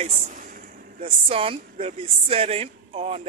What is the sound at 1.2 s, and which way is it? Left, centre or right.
A man's voice, right.